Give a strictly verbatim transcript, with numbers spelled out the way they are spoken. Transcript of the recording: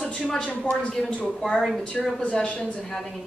Too much importance given to acquiring material possessions and having an